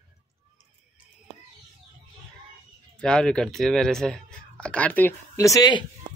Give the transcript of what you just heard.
प्यार भी करती है मेरे से, काटती लुसी।